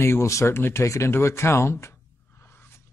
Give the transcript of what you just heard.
He will certainly take it into account.